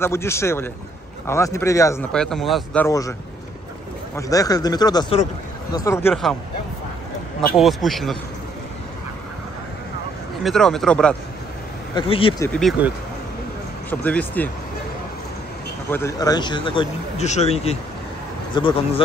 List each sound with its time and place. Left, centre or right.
0.0 s speech: centre
7.5 s speech: centre
10.4 s speech: centre
11.9 s speech: centre
12.5 s speech: centre
15.9 s speech: centre